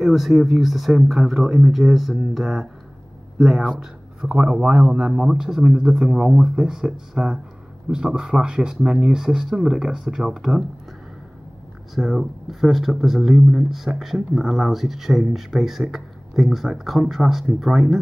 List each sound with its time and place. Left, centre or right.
0.0 s speech: centre
4.3 s speech: right
5.1 s speech: centre
11.9 s speech: centre